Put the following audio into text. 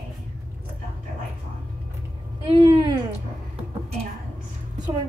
Without their lights on. And So my